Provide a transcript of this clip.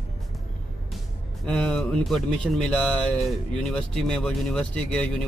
उनको एडमिशन मिला यूनिवर्सिटी में, वो यूनिवर्सिटी गए।